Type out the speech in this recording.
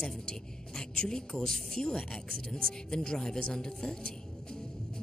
70 actually cause fewer accidents than drivers under 30.